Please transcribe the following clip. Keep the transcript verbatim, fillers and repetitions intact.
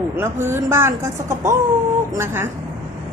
แล้วพื้นบ้านก็สกปรกนะคะ